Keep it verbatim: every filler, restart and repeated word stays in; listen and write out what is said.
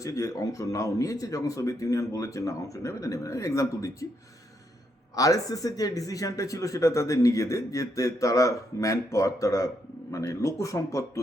যে অংশ নাও নিয়েছে, যখন সোভিয়েত ইউনিয়ন বলেছে না অংশ নেবে না, নেবে না। এক্সাম্পল দিচ্ছি। আরএসএস এর যে ডিসিশনটা ছিল সেটা তাদের নিজেদের, যে তারা ম্যান পাওয়ার, তারা মানে লোকসম্পদ।